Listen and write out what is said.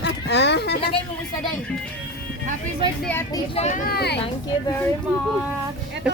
Ilagay mo isa day. Happy birthday, Ate Jai. Thank you very much.